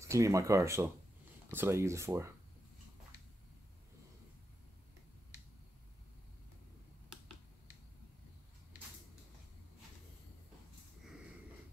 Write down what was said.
It's cleaning my car, so that's what I use it for.